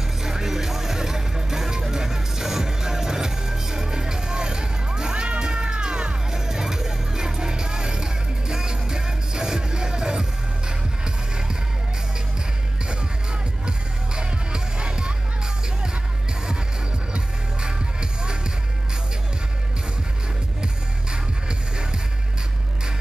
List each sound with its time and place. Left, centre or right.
0.2 s music: centre; by 6.1 s right
6.3 s music: centre
13.7 s music: right
17.1 s music: right